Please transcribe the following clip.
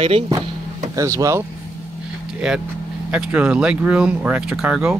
Lighting as well to add extra legroom or extra cargo.